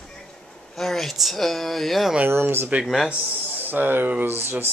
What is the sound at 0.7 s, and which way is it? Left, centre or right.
Speech, centre.